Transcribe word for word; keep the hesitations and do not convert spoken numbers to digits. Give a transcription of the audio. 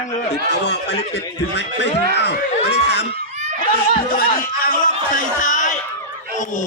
ติดเอาว่าหมายเลขเจ็ดถึงไหมไม่ถึงอ้าวหมายเลขสาม เตะถึงจังหวะนี้เอาใส่ซ้าย โอ้โห